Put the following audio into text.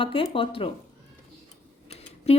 পত্র। প্রিয়।